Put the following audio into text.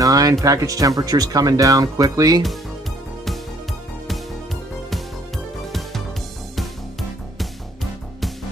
Package temperatures coming down quickly.